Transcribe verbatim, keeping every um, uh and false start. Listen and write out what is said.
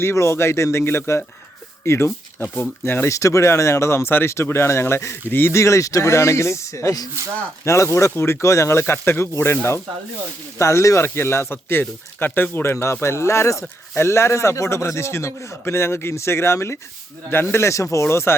വ്ളോഗായിട്ട് എന്തെങ്കിലുമൊക്കെ ഇടും. അപ്പം ഞങ്ങളെ ഇഷ്ടപ്പെടുകയാണ്, ഞങ്ങളുടെ സംസാരം ഇഷ്ടപ്പെടുകയാണ്, ഞങ്ങളെ രീതികളെ ഇഷ്ടപ്പെടുകയാണെങ്കിൽ ഞങ്ങളെ കൂടെ കൂടിക്കോ. ഞങ്ങൾ കട്ടക്ക് കൂടെ ഉണ്ടാവും. തള്ളി പറക്കിയല്ല, സത്യമായിട്ടും കട്ടക്ക് കൂടെ ഉണ്ടാവും. അപ്പോൾ എല്ലാവരും എല്ലാവരും സപ്പോർട്ട് പ്രതീക്ഷിക്കുന്നു. പിന്നെ ഞങ്ങൾക്ക് ഇൻസ്റ്റാഗ്രാമിൽ രണ്ട് ലക്ഷം ഫോളോവേഴ്സ്.